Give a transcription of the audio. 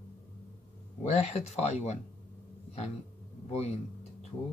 1 في I 1، يعني 0.2.